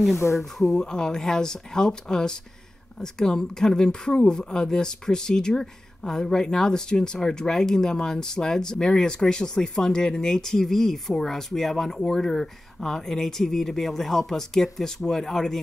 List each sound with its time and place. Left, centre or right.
0.4 s speech: centre
0.8 s speech: centre